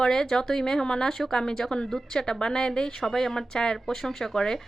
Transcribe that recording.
করে। যতই মেহমান আসুক, আমি যখন দুধ চাটা বানিয়ে দেই সবাই আমার চায়ের প্রশংসা করে।